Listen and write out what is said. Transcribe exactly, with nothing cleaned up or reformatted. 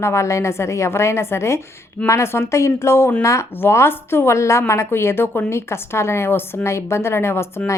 వాళ్ళైనా సరే, ఎవరైనా సరే మన సొంత ఇంట్లో ఉన్న వాస్తు వల్ల మనకు ఏదో కొన్ని కష్టాలు అనేవి వస్తున్నాయి, ఇబ్బందులు అనేవి వస్తున్నాయి.